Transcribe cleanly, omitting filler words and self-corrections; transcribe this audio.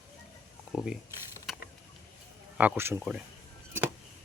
খুবই আকর্ষণ করে।